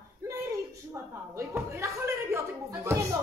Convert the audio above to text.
Mary ich przyłapała. No i na cholerę mi o tym mówiłaś. A ty nie.